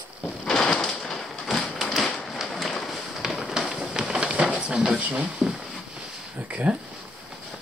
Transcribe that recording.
That's one bedroom. Okay.